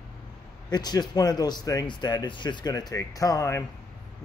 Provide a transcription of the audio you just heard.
It's just one of those things that it's just going to take time.